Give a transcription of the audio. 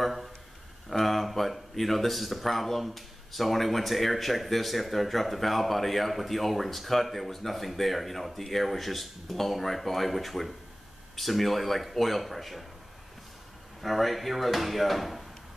But you know, this is the problem. So when I went to air check this after I dropped the valve body out with the O-rings cut, there was nothing there. You know, the air was just blown right by, which would simulate like oil pressure. All right, here are the